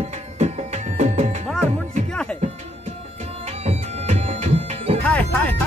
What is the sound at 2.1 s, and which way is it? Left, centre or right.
Music, centre.